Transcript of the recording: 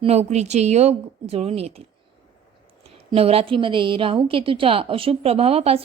नोकरीचे योग जुळून येतील. नवरात्रीमध्ये राहू केतूच्या अशुभ प्रभावापासून.